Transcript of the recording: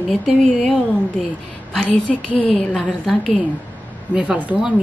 En este video donde parece que la verdad que me faltó a mí.